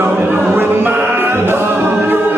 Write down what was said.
With my love.